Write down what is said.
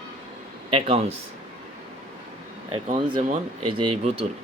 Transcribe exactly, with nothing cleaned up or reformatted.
Accounts accounts যেমন এই যে এই বোতল।